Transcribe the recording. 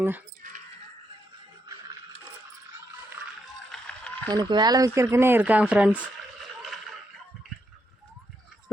எனக்கு வேலை வைக்கிறதுக்குன்னே இருக்காங்க ஃப்ரெண்ட்ஸ்.